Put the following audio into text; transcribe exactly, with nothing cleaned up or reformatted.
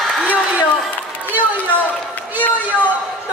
いよいよいよいよいよいよ。